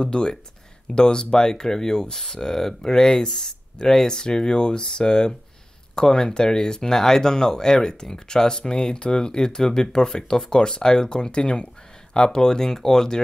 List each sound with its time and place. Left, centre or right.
0.0 s speech: left